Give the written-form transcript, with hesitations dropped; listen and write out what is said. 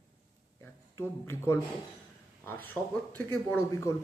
এত বিকল্প। আর সব থেকে বড় বিকল্প।